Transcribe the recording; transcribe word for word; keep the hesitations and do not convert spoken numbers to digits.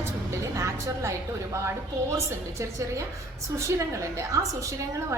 ചുണ്ടിൽ നാച്ചുറലായിട്ട് ഒരുപാട് പോർസ് ഉണ്ട്, ചെറിയ ചെറിയ സുഷിരങ്ങളുണ്ട്. ആ സുഷിരങ്ങൾ.